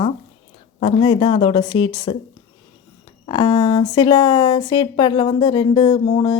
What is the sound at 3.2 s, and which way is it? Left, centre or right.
Speech, centre.